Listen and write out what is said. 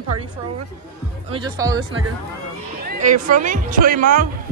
Party for over. Let me just follow this nigga. Hey, feel me? Chill your mom.